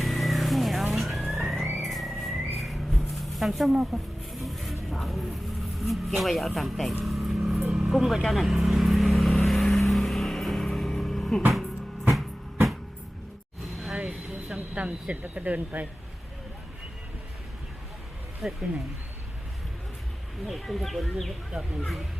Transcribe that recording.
นี่เอา ตำส้มมาก่อน เกี่ยวไว้อย่าเอาต่างแต่ง กุ้มกับเจ้านั่น ไอ้ซื้อส้มตำเสร็จแล้วก็เดินไป เฮ้ยไปไหน ไม่ขึ้นไปบนนี่จอดหนึ่ง